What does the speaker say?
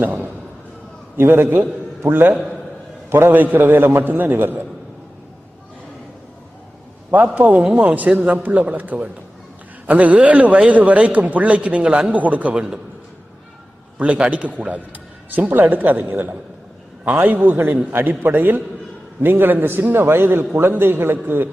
அவங்க இவருக்கு புள்ள புற வைக்கிற வேலை மட்டும்தான் இவர் வேலை. பாப்பாவும் உம்மாவும் சேர்ந்து தான் பிள்ளை வளர்க்க வேண்டும். அந்த 7 வயது வரைக்கும் பிள்ளைக்கு நீங்கள் அன்பு கொடுக்க வேண்டும். பிள்ளைக்கு அடிக்கக்கூடாது. சிம்பிளா எடுக்காதீங்க. இதெல்லாம் ஆய்வுகளின் அடிப்படையில் நீங்கள் இந்த சின்ன வயதில் குழந்தைகளுக்கு.